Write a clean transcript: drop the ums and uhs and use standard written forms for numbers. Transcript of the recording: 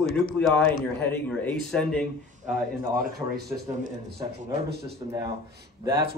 Nuclei, and you're heading, you're ascending in the auditory system, in the central nervous system now. That's